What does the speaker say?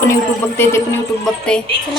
पण यूट्यूब बघते, ते पण यूट्यूब बघते. चला.